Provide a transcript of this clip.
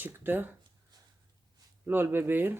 Çıktı. Lol bebeğin.